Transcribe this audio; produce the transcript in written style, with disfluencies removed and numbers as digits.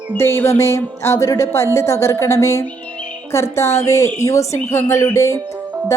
ദൈവമേ, അവരുടെ പല്ല് തകർക്കണമേ. കർത്താവെ, യുവസിംഹങ്ങളുടെ